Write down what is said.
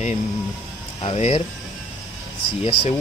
A ver si ese.